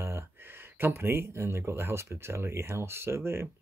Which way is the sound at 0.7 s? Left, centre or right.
Right.